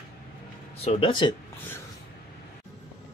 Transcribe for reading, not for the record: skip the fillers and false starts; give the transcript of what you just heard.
So that's it.